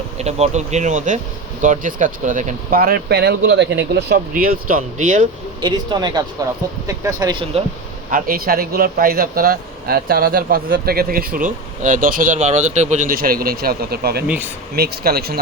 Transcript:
এটা বটল গ্রিনের মধ্যে গর্জিয়াস কাজ করা। দেখেন পাড়ের প্যানেলগুলো দেখেন, এগুলো সব real stone, real এডিস্টোনে কাজ করা। প্রত্যেকটা শাড়ি সুন্দর। আর এই শাড়িগুলোর প্রাইস আপনারা 4000 5000 টাকা থেকে শুরু, 10,000 12,000 টাকা পর্যন্ত এই শাড়িগুলো ইনশাআল্লাহ আপনারা পাবেন। Mix. Mix collection.